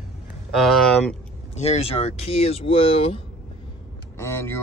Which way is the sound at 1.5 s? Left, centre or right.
Left.